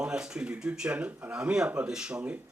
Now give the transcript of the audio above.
Astro YouTube channel, আর আমি আপনাদের সঙ্গে।